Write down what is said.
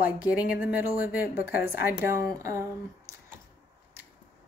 Like getting in the middle of it because I don't.